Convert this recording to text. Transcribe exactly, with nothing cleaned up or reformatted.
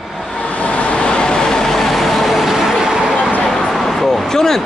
そう、去年。